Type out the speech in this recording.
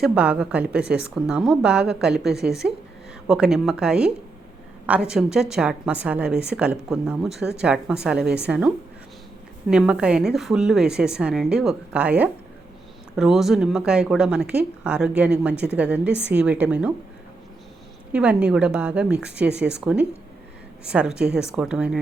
బాగా కలిపేసేసుకుందాము. బాగా కలిపేసేసి ఒక నిమ్మకాయ, అర చెంచా చాట్ మసాలా వేసి కలుపుకుందాము. చాట్ మసాలా వేసాను. నిమ్మకాయ అనేది ఫుల్ వేసేసానండి ఒక కాయ. రోజు నిమ్మకాయ కూడా మనకి ఆరోగ్యానికి మంచిది కదండి, సి విటమిను. ఇవన్నీ కూడా బాగా మిక్స్ చేసేసుకొని సర్వ్ చేసేసుకోవటమేనండి.